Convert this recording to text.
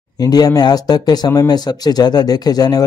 India में आज तक के समय में सबसे ज्यादा देखे जाने वाले।